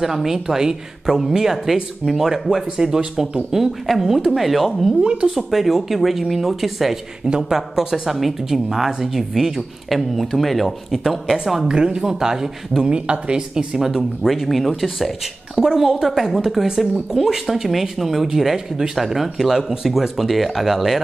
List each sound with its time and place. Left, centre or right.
0.0 s speech: centre
3.5 s speech: centre
5.0 s speech: right
5.3 s speech: centre
11.7 s speech: centre
12.9 s speech: right
13.7 s speech: centre
15.6 s speech: centre